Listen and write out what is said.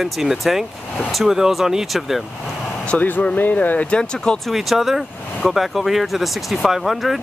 Venting the tank, two of those on each of them. So these were made identical to each other. Go back over here to the 6500.